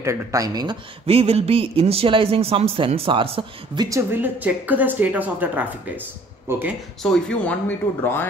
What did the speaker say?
Timing, we will be initializing some sensors which will check the status of the traffic, guys. Okay, so if you want me to draw